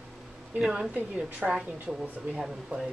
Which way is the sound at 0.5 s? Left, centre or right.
Centre.